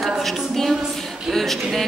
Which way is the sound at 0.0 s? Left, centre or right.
Centre.